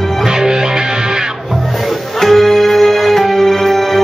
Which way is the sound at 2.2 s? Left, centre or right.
Centre.